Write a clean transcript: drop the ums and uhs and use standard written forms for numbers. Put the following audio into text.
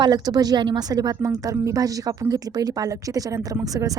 पालकचं भजी आणि मसाले भात. मग तर मी भाजी कापून घेतली पहिली पालकची, त्याच्यानंतर मग सगळं.